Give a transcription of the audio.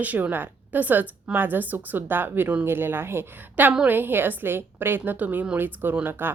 शिवणार? तसंच माझं सुखसुद्धा विरून गेलेलं आहे. त्यामुळे हे असले प्रयत्न तुम्ही मुळीच करू नका.